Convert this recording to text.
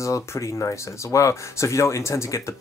Are pretty nice as well. So if you don't intend to get the